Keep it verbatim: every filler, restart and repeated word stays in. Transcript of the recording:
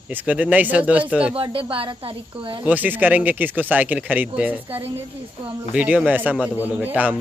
इसको दे, नहीं सर दोस्तों, इसका बर्थडे बारह तारीख को है, कोशिश करेंगे कि इसको साइकिल खरीद दें। कोशिश करेंगे कि इसको हम लोग वीडियो में ऐसा मत बोलो बेटा, हम।